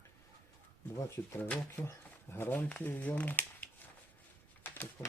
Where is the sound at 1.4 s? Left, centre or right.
Left.